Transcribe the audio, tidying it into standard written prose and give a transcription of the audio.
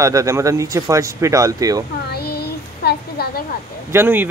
आदत है, मतलब नीचे फर्श पे डालते हो। हाँ, ये फर्श पे ज़्यादा खाते हैं। जानू।